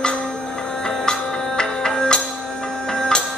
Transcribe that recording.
(no speech)